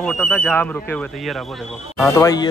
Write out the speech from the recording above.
Hotel था जहाँ हम रुके हुए थे, ये रहा वो देखो। हाँ तो भाई ये।